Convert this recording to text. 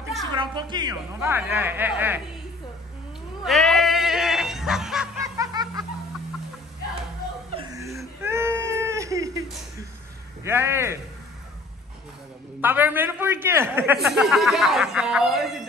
Tem que segurar um pouquinho, não vale? É. Isso. E aí? Tá vermelho por quê? Casal.